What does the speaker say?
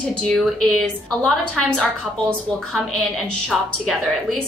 To do is a lot of times our couples will come in and shop together, at least.